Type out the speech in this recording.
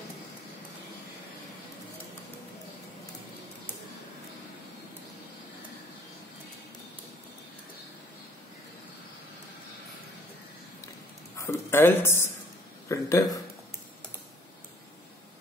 Else printf।